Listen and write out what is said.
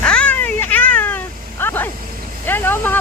Ay, ah! Ay, yan oh, mga